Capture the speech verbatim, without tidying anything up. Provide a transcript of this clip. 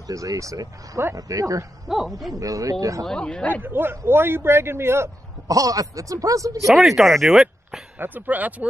His ace, eh? What? At Baker? No, no, I didn't. Really? Yeah. One, yeah. What, why are you bragging me up? Oh, it's impressive to get Somebody's got to do it. That's impressive. That's worth.